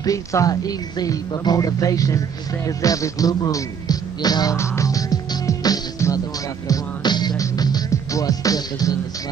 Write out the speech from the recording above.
Beats are easy, but motivation is every blue moon, you know? In this motherfucker. Boy, Stiff is in this.